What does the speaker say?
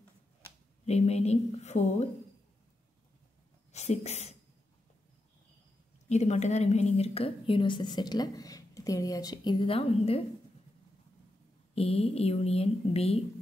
Remaining 4 6, இது மட்டும்தான் remaining இருக்குது யூனிவர்சல் செட்டில். இது எழுதியாச்சு. இதுதான் வந்து A union B.